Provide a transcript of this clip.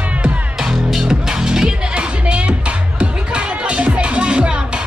Me and the engineer, we kind of got the same background.